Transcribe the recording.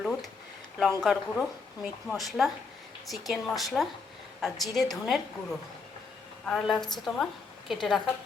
হলুদ, লঙ্কার গুঁড়ো, মিট মশলা, চিকেন মশলা আর জিরে ধনের গুঁড়ো। আর লাগছে তোমার কেটে রাখা।